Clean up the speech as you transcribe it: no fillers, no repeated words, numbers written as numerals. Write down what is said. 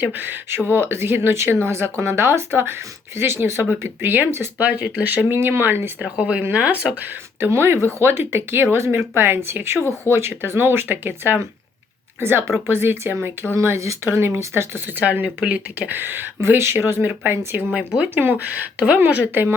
Що згідно чинного законодавства фізичні особи-підприємці сплачують лише мінімальний страховий внесок, тому і виходить такий розмір пенсії. Якщо ви хочете, знову ж таки, це за пропозиціями, які лунають зі сторони Міністерства соціальної політики, вищий розмір пенсії в майбутньому, то ви можете.